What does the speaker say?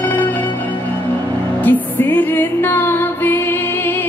कि सिर नावे।